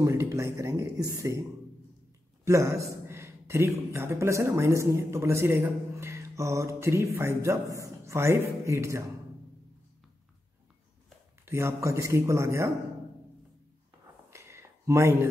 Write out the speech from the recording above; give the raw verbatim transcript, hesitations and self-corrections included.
Multiply करेंगे इससे, plus three, यहाँ पे प्लस है ना, माइनस नहीं है तो प्लस ही रहेगा, और थ्री फाइव जा फाइव एट जा, तो ये आपका किसके इक्वल आ गया, माइनस।